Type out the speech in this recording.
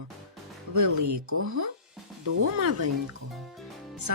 Великого до маленького.